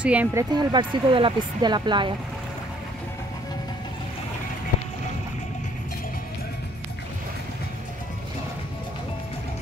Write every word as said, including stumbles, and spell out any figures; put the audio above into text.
Siempre, este es el barcito de la, de la playa.